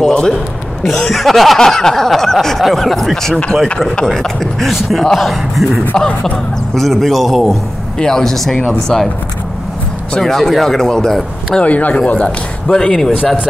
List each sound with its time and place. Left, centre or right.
0.0 s a man's voice: centre
5.9 s a man's voice: centre
10.2 s speech: centre
11.6 s speech: left
12.1 s speech: centre